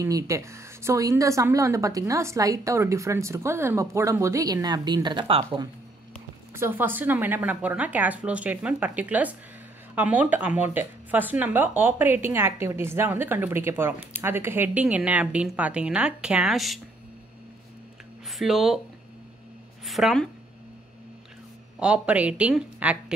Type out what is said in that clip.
அப்படின்ட்டு. ஸோ இந்த சம்மில் வந்து பார்த்திங்கன்னா ஸ்லைட்டாக ஒரு டிஃப்ரென்ஸ் இருக்கும். அதை நம்ம போடும்போது என்ன அப்படின்றத பார்ப்போம். ஸோ ஃபஸ்ட்டு நம்ம என்ன பண்ண போகிறோம்னா cash flow statement, particulars, amount. First நம்ம ஆப்ரேட்டிங் ஆக்டிவிட்டீஸ் தான் வந்து கண்டுபிடிக்க போகிறோம். அதுக்கு ஹெட்டிங் என்ன அப்படின்னு பார்த்தீங்கன்னா cash flow from operating activities.